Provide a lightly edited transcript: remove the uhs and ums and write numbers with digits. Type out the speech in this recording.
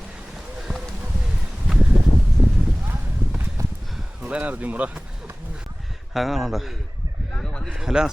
ഉള്ള എനർജി മൂടാ. അങ്ങനെ അല്ല.